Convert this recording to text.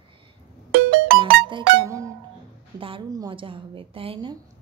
নাস্তায় কেমন দারুণ মজা হবে, তাই না?